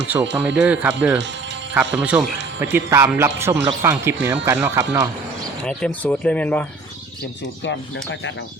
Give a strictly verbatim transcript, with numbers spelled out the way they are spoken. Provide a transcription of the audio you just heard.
โศกกันไปเด้อครับเด้อครับท่านผู้ชมไปติดตามรับชมรับฟังคลิปนี้น้ำกันเนาะครับเนาะให้เต็มสูตรเลยแม่นบ่ เตรียมสูตรก่อนแล้วก็จัดเอา